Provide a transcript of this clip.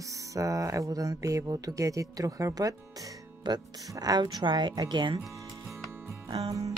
I wouldn't be able to get it through her butt, but I'll try again.